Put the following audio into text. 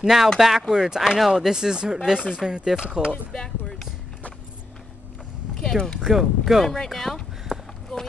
Now backwards. I know this is very difficult. Just backwards. Okay. Go, go, go. I'm right now going.